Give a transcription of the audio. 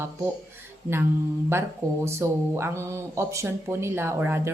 Po ng barko. So, ang option po nila or other